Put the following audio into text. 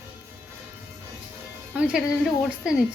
আমি সেটা জন্য ওটসে নিচ্ছি।